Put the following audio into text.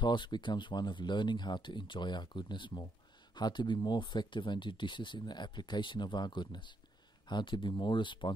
Task becomes one of learning how to enjoy our goodness more, how to be more effective and judicious in the application of our goodness, how to be more responsible.